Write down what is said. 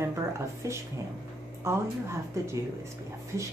Member of FishFam. All you have to do is be a fish